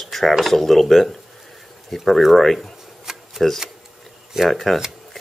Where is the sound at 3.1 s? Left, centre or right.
Centre.